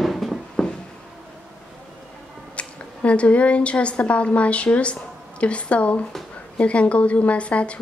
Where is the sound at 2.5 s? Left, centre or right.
Left.